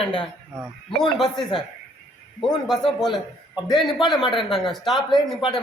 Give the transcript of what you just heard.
3 bus sir, 3 பஸ்ஸும் போகல. அப்படியே நிப்பாட்ட மாட்டேன்றாங்க, ஸ்டாப்லேயே நிப்பாட்ட.